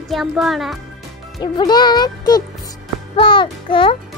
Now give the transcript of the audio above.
പോണ. ഇവിടെയാണ് kids park.